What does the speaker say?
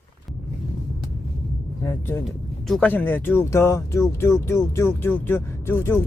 자, 쭉 가시면 돼요. 쭉 더, 쭉, 쭉, 쭉, 쭉, 쭉, 쭉, 쭉, 쭉.